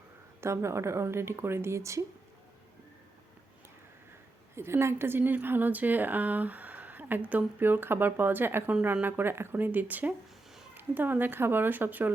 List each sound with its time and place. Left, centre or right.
0.4 s a woman's voice: right
4.5 s a woman's voice: right